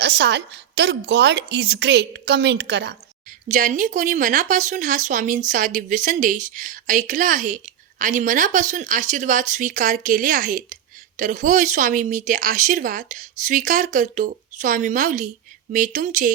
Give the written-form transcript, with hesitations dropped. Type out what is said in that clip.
असाल तर God is great comment करा. ज्यांनी कोणी मनापासून हा स्वामींचा दिव्य संदेश ऐकला आहे आणि मनापासून आशीर्वाद स्वीकार केले आहेत, तर होय स्वामी, मी ते आशीर्वाद स्वीकार करतो. स्वामी माऊली, मी तुमचे.